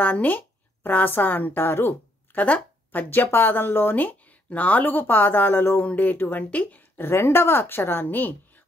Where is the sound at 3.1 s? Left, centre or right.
Left.